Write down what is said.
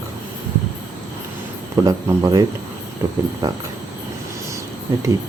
Product number 8, token plug. এটি।